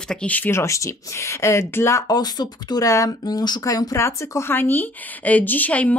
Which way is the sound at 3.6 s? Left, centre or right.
Left.